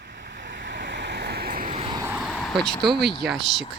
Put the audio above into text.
Почтовый ящик.